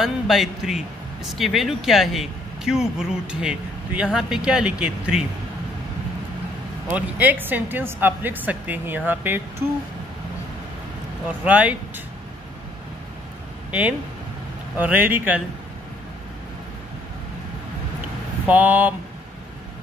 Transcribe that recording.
1/3, इसकी वैल्यू क्या है? क्यूब रूट है, तो यहाँ पे क्या लिखे? 3। और एक सेंटेंस आप लिख सकते हैं यहाँ पे, to write in radical form।